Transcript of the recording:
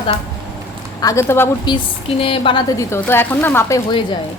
আগে তো বাবুর পিস কিনে বানাতে দিত, তো এখন না মাপে হয়ে যায়।